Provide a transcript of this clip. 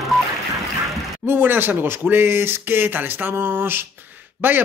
Muy buenas, amigos culés, ¿qué tal estamos? Vaya.